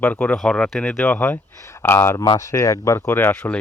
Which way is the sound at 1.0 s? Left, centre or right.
Left.